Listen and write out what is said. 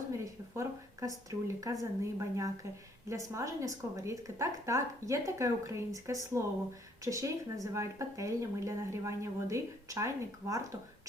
Розмірів і форм каструлі, казани, баняки, для смаження сковорідки. Так, є таке українське слово. Чи ще їх називають пательнями, для нагрівання води, чайник, варту.